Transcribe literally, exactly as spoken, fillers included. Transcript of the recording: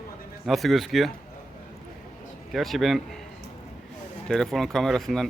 Nasıl gözüküyor? Gerçi benim telefonun kamerasından.